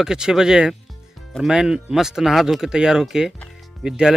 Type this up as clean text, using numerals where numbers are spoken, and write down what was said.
के 6 बजे है और मैं मस्त नहा धो के तैयार होके विद्यालय।